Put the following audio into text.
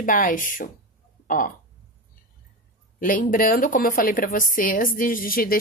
Baixo, ó. Lembrando, como eu falei pra vocês, de